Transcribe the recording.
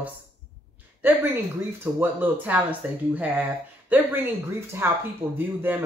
They're bringing grief to what little talents they do have. They're bringing grief to how people view them.